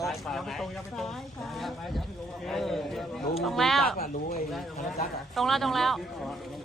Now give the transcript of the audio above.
ตรงแล้ว รู้ไอ้จัก ตรงแล้วตรงแล้ว